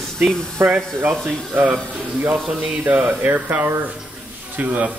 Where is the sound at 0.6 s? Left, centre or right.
Right.